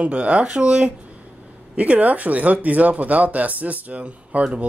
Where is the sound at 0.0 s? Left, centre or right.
Right.